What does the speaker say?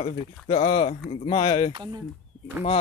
My.